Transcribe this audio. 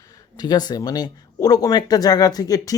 ঠিক আছে, মানে ওরকম একটা জায়গা থেকে ঠিক।